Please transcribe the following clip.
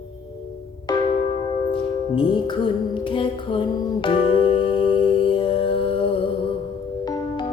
มีคุณแค่คนเดียว